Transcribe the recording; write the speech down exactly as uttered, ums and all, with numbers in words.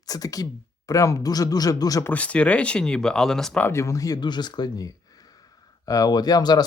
Це такі прям дуже-дуже дуже прості речі, ніби, але насправді вони є дуже складні. Е, От, я вам зараз.